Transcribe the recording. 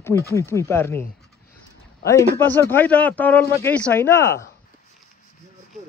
पुई पुई पुई पार्ने। है हिन्दू पासर खै त तरलमा केही छैन।